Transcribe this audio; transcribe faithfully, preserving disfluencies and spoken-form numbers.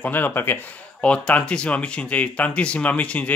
Contento perché ho tantissimi amici, tantissimi amici.